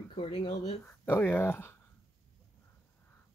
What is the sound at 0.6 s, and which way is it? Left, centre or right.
Speech, centre.